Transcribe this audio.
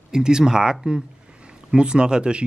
In diesem Haken muss nachher der Ski